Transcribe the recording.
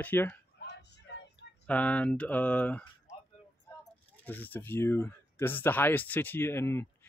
Here. And this is the view. This is the highest city in